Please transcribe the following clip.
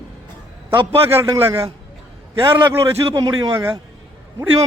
தப்பா கரெக்டுங்களாங்க? கேரளாக்குள்ள ஒரு எச்சி துப்ப முடியுமாங்க? முடியுமா?